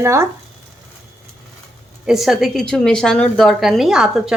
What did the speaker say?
না, এর সাথে কিছু মেশানোর দরকার নেই। আতপ।